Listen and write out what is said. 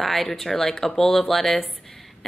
Side, which are like a bowl of lettuce.